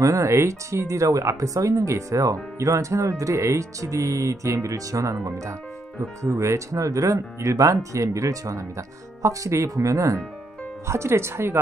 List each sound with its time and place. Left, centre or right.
0.0 s speech: right